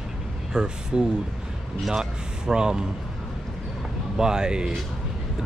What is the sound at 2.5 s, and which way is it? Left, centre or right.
Speech, centre.